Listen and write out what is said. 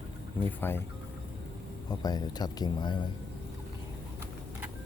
มีไฟ เข้าไปเดี๋ยวจับกิ่งไม้ไว้